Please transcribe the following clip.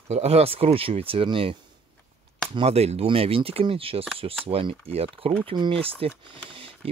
Раскручивается, вернее, модель двумя винтиками. Сейчас все с вами и открутим вместе. И